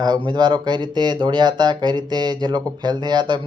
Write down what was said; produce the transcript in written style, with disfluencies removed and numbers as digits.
ઉમેદવારો કઈ રીતે દોડ્યા હતા, કઈ રીતે જે લોકો ફેલ થયા હતા.